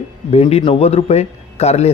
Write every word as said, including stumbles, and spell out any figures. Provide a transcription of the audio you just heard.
भेंडी नव्वद रुपये, कारले.